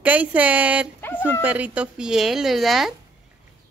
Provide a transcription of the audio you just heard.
Kaiser es un perrito fiel, ¿verdad?